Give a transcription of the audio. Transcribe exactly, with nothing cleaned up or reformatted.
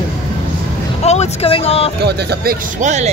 Oh, it's going off. God, there's a big swirling.